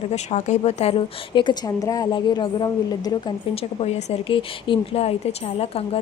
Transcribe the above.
Shock అయిపోతారు. ఇక చంద్ర అలాగే రఘురామ్ వీళ్ళిద్దరూ కనిపించకపోయేసరికి ఇంట్లో అయితే చాలా కంగారు.